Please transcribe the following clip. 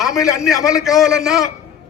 హామీలు అన్ని అమలు కావాలన్నా.